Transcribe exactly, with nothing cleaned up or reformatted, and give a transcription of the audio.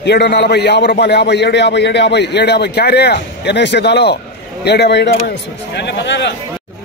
ఏడు నలభై, యాభై రూపాయలు, యాభై ఏడు, యాభై ఏడు, యాభై ఏడు, యాభై క్యారీ ఎన్ఎస్సీ దాలో ఏడు యాభై ఏడు యాభై.